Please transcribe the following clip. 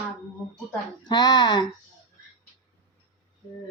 হ্যাঁ।